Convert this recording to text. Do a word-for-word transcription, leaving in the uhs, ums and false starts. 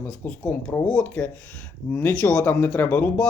З куском проводки. Нічого там не треба рубати.